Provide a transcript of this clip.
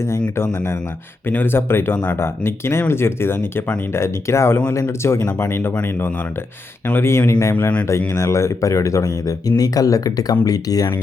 ഞാൻ ഇങ്ങോട്ട് വന്നിട്ടുണ്ടായിരുന്ന. പിന്നെ ഒരു സെപ്പറേറ്റ് വന്നാട്ടാ. നിക്കിനെ വിളിച്ച് വരുത്തിയതാ. നിക്ക് പണിയുണ്ട്. നിക്ക് രാവിലെ മുതൽ എന്റെ അടുത്ത് ചോദിക്കണം പണിയുണ്ടോ പണിയുണ്ടോ എന്ന് പറഞ്ഞിട്ട്. ഞങ്ങളൊരു ഈവനിങ് ടൈമിലാണ് കേട്ടോ ഇങ്ങനെയുള്ള ഈ പരിപാടി തുടങ്ങിയത്. ഇന്ന് ഈ കല്ലൊക്കെ ഇട്ട് കംപ്ലീറ്റ് ചെയ്യുകയാണെങ്കിൽ.